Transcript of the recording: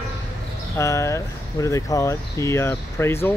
What do they call it? The appraisal.